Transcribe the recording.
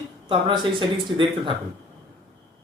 তো আপনারা সেই সেটিংসটি দেখতে থাকুন।